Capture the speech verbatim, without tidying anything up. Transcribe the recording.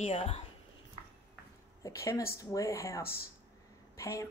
Here, a Chemist Warehouse pant.